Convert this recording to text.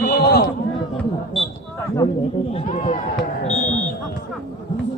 18선수로.